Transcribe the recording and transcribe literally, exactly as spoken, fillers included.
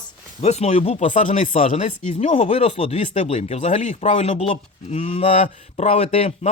Весною був посаджений саджанець, і з нього виросло дві стеблинки. Взагалі їх правильно було б направити на.